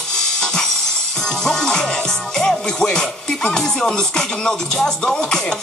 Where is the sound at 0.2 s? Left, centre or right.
Centre.